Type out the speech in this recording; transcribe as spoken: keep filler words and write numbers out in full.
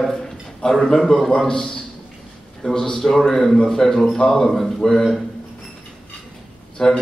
I remember once there was a story in the federal parliament where Tony